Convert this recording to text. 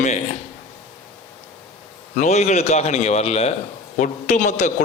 நோய்களுக்காக நீங்கள் வரல, ஒட்டுமொத்த.